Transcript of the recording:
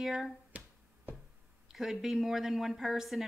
Here. Could be more than one person.